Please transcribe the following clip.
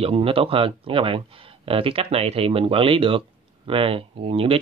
Dụng nó tốt hơn các bạn. Cái cách này thì mình quản lý được những đứa.